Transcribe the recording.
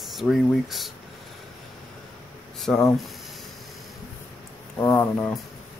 3 weeks. So, or I don't know.